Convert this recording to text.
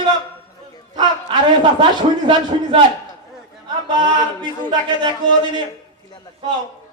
বাপ, থাক। আরে চাচা শুনি যান, শুনি যান। আবার পিছুটাকে দেখো দিনে। কও।